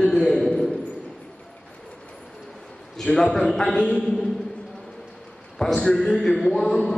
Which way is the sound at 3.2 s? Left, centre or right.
Centre.